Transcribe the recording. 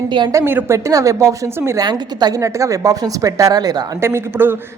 ఏంటి అంటే మీరు పెట్టిన వెబ్ ఆప్షన్స్ మీ ర్యాంక్కి తగినట్టుగా వెబ్ ఆప్షన్స్ పెట్టారా లేదా. అంటే మీకు ఇప్పుడు